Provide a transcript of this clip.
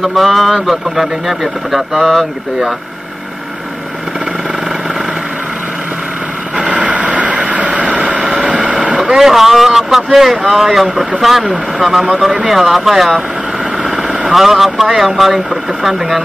Teman-teman buat penggantinya biar cepet datang gitu ya. Oke, hal apa sih yang berkesan sama motor ini? Hal apa ya? Hal apa yang paling berkesan dengan